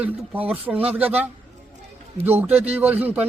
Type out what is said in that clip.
Powers ఉన్నది కదా, ఇది ఒకటే తీయవలసిన పని.